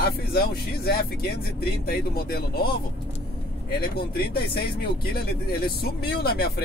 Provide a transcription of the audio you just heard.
DAFzão XF 530 aí do modelo novo, ele com 36 mil quilos, ele sumiu na minha frente.